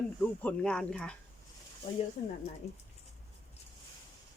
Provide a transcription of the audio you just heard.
ดูผลงานค่ะ ว่าเยอะขนาดไหน